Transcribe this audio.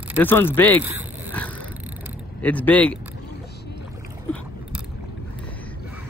This one's big. It's big.